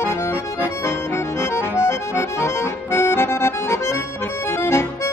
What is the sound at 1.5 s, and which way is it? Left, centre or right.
Accordion, left.